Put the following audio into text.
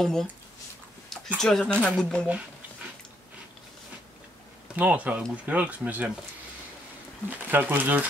Bonbon. Je suis sûre et certain que ça a un goût de bonbon. Non, ça a un goût de Kellogg's, mais c'est à cause de